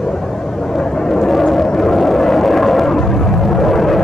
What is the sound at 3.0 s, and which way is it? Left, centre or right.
Vehicle, centre.